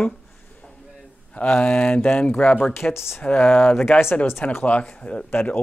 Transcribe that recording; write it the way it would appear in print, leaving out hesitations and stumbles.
And then grab our kits. The guy said it was 10 o'clock that it